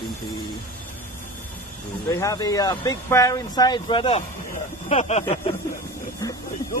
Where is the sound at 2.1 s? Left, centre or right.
Centre.